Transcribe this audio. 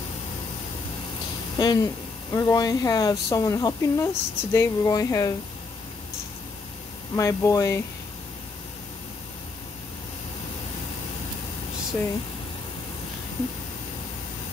And we're going to have someone helping us. Today we're going to have my boy, see.